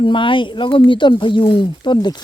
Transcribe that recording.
ไม้แล้วก็มีต้นพยุงต้นตะ